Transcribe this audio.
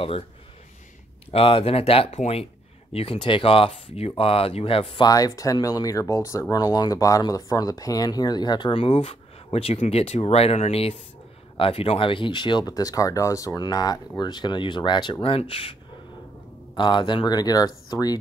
Cover. Then at that point, you can take off, you have 5 10 millimeter bolts that run along the bottom of the front of the pan here that you have to remove, which you can get to right underneath if you don't have a heat shield, but this car does, so we're just going to use a ratchet wrench. Then we're going to get our three